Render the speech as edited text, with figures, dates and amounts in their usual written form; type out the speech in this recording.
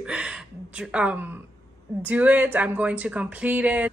do it. I'm going to complete it.